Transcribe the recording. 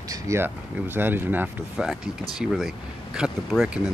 Yeah, it was added in after the fact. You can see where they cut the brick and then